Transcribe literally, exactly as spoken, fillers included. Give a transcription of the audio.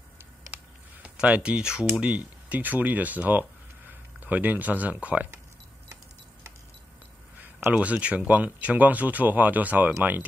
在低出力、低出力的时候，回电算是很快。啊，如果是全光全光输出的话，就稍微慢一点。